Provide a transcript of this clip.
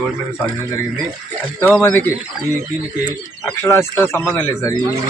Gold medal సాధించడం జరిగింది. ఎంతోమందికి దీనికి అక్షరాస్యత సంబంధం లేదు సార్. ఈ